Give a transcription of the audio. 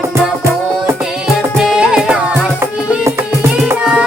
বৃন্দাবনেতে আসিয়া।